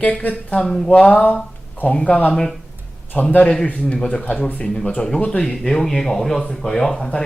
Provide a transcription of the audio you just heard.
깨끗함과 건강함을 전달해 줄 수 있는 거죠. 가져올 수 있는 거죠. 이것도 내용 이해가 어려웠을 거예요. 간단하게.